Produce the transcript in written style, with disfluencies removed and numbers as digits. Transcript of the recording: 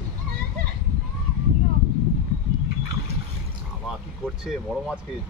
বাবা কি করছে, বড় মাছ খেয়েছে।